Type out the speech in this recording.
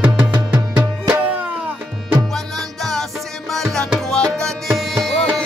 ونن داسې ملک واده دی.